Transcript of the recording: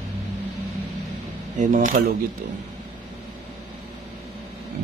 Ayun mga kalugit oh.